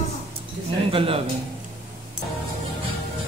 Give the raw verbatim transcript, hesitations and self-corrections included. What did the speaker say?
Mong galawin.